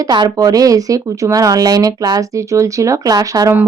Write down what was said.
তারপরে এসে কুচুমার অনলাইনে ক্লাস যে চলছিল, ক্লাস আরম্ভ।